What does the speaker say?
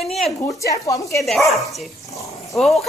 নিয়ে ঘুরছে আর পমকে দেখাচ্ছে। ও।